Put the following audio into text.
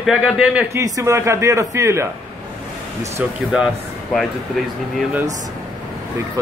Pega a Demi aqui em cima da cadeira, filha. Isso é o que dá pai de três meninas. Tem que fazer.